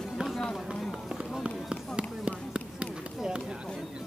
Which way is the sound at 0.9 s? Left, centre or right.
Centre.